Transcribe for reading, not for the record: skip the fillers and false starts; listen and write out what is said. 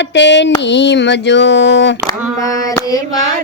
તે નીમજો. અમારે.